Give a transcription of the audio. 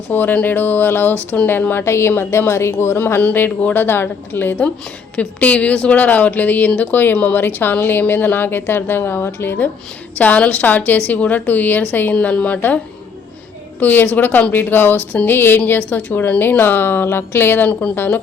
400 అలా వస్తుండే అనమాట. ఈ మధ్య మరీ ఘోరం, 100 కూడా దాటట్లేదు, 50 వ్యూస్ కూడా రావట్లేదు. ఎందుకో ఏమో మరి ఛానల్ ఏమైందో నాకైతే అర్థం కావట్లేదు. ఛానల్ స్టార్ట్ చేసి కూడా 2 ఇయర్స్ అయ్యిందనమాట. 2 ఇయర్స్ కూడా కంప్లీట్గా వస్తుంది. ఏం చేస్తో చూడండి, నా లక్ లేదనుకుంటాను.